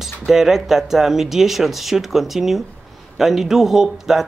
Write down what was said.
Direct that mediations should continue, and we do hope that.